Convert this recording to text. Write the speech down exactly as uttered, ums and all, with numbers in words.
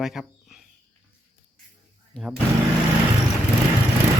ไว้ครับ นะครับ